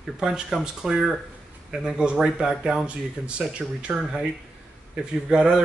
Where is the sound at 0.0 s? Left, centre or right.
Centre.